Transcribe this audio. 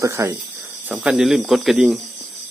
ตะไคร้สำคัญอย่าลืมกดกระดิ่ง